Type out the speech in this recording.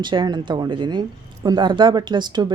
ಹುಣಸೆಹಣ್ಣನ್ನು ತೊಗೊಂಡಿದ್ದೀನಿ. ಒಂದು ಅರ್ಧ ಬಟ್ಲಷ್ಟು.